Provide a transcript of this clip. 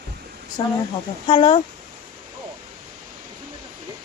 上面好多。Hello。